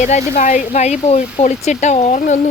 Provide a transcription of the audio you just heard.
ഏതായത് വഴി പൊളിച്ചിട്ട ഓർമ്മയൊന്നും.